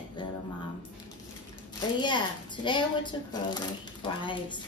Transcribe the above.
Little mom. But yeah, today I went to Kroger, Fry's.